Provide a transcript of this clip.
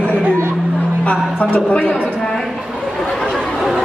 อ่ะท่อนจบท่อนจบ ประโยคสุดท้าย